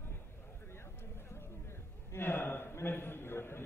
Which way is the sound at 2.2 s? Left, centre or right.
Left.